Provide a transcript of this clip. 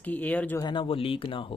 कि एयर जो है ना वो लीक ना हो।